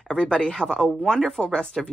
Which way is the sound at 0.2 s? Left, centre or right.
Left.